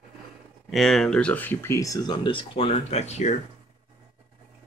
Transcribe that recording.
And there's a few pieces on this corner back here.